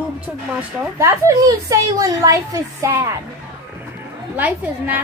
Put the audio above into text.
Took my stuff. That's what you say when life is sad. Life is not.